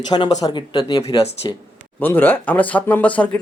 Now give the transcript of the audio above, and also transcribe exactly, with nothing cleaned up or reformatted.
ছয় নম্বর সার্কিটটা নিয়ে ফিরে আসছি। বন্ধুরা, আমরা সাত নম্বর সার্কিট।